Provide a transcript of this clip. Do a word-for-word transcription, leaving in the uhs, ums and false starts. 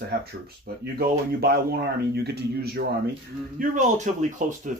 To have troops, but you go and you buy one army, you get to use your army. Mm-hmm. You're relatively close to